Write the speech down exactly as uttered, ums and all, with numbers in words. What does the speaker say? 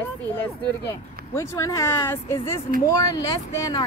Let's see, let's do it again. Which one has, is this more, less than, or